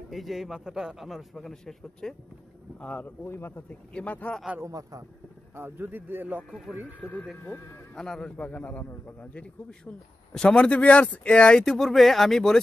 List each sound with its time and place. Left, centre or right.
0.1 s a man's voice: centre
2.8 s speech: centre
3.3 s speech: left
3.9 s speech: centre
4.6 s a man's voice: right
5.6 s a man's voice: right
7.0 s speech: centre
7.9 s a man's voice: centre